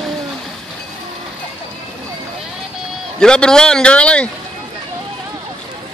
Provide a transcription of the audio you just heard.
Get up and run, girlie.